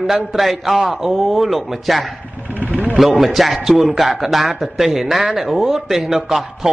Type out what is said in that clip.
ដឹងត្រេកអរ អូ លោកម្ចាស់ លោកម្ចាស់ជួនកក្កដាទៅទេសឯណានេះ? អូ ទេសនៅកោះធំ។